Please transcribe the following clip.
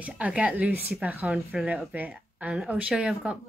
I'll get Lucy back on for a little bit and I'll show you I've got